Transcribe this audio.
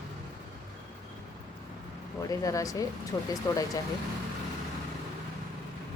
वडे जरासे छोटेच तोडायचे आहेत.